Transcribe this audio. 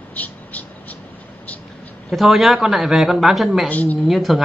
Thế thôi nhá, con lại về con bám chân mẹ như thường.